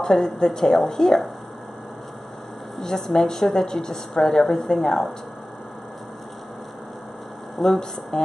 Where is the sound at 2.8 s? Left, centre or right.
Centre.